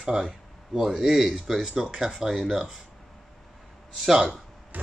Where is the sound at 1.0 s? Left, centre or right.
Centre.